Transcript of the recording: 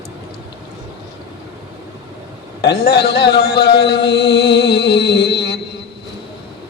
আল্লাহ রাব্বুল আলামিন।